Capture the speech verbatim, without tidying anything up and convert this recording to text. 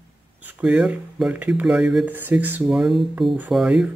square multiply with six one two five.